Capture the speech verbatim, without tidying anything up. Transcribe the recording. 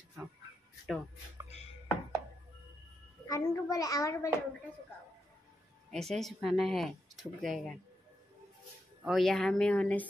सुखाओ तो। बोले और बोले उल्टा सुखाओ। ऐसे ही सुखाना है, सूख जाएगा। और यहाँ में होने।